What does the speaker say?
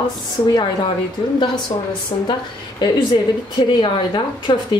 Az sıvı yağ ilave ediyorum. Daha sonrasında üzerine bir tereyağıyla köfteyi